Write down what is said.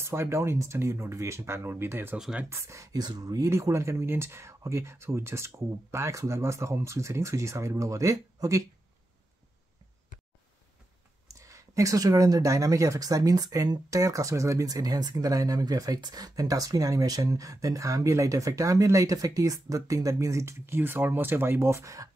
Swipe down, instantly your notification panel will be there. So that is really cool and convenient. Okay, so just go back. So that was the home screen settings which is available over there. Okay. Next is regarding the dynamic effects. That means entire customization, that means enhancing the dynamic effects, then touchscreen animation, then ambient light effect. Ambient light effect is the thing that means it gives almost a vibe of